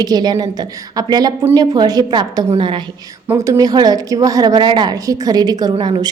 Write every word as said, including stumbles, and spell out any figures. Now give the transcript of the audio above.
केल्यानंतर आपल्याला पुण्यफळ हे प्राप्त होणार आहे. मग तुम्ही हळद किंवा हरभरा डाळ ही खरेदी करून आणू शकता.